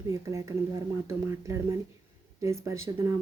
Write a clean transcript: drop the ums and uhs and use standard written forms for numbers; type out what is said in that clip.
మీ యొక్క లేఖనం ద్వారా మాతో మాట్లాడమని యేసు పరిశుద్ధ.